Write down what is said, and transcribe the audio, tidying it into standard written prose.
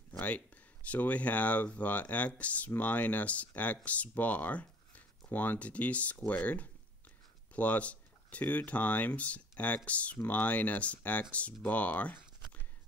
Right? So we have x minus x bar quantity squared plus 2 times x minus x bar.